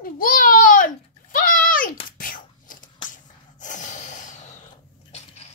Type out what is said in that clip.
1, fight!